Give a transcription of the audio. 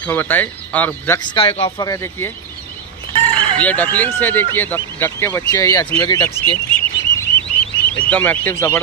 बताए। और डक्स का एक ऑफर है, देखिए ये डकलिंग्स है, देखिए डक के बच्चे हैं ये अजमेरी डक्स के, एकदम एक्टिव।